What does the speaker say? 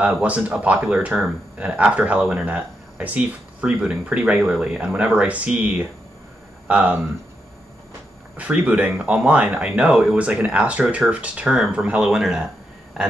Wasn't a popular term. And after Hello Internet, I see freebooting pretty regularly, and whenever I see freebooting online, I know it was like an astroturfed term from Hello Internet.